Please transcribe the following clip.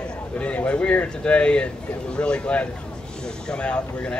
But anyway, we're here today, and we're really glad that you come out. We're going to